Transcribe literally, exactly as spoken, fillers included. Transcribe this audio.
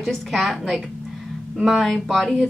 Just can't. Like, my body has